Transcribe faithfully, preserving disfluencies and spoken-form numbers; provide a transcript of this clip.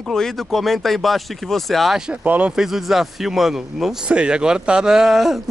Concluído, comenta aí embaixo o que você acha. Paulão fez o desafio, mano, não sei, agora tá na...